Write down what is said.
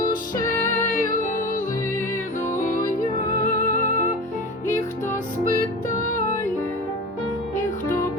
Душею лину я, і хто спитає, і хто